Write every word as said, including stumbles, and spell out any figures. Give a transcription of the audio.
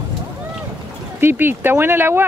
Pipi, ¿está buena el agua?